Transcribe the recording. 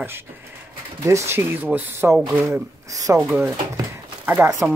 This cheese was so good. So good. I got some.